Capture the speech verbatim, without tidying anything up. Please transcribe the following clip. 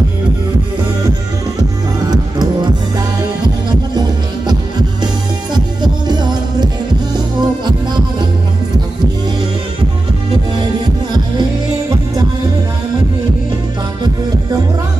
ฝากดวงใจให้กับพนมตา สัญจรย้อนเรียนหาโอกาสได้รักรักกับพี่ เหนื่อยเพียงไหน วันใจไม่ได้มันนี้ฝากเพื่อจงรัก